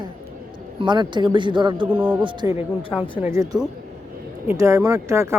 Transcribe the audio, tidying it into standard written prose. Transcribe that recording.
মানের থেকে বেশি ধরার তো কোনো অবস্থাই নেই, কোনো চান্সই নেই, যেহেতু এটা এমন একটা।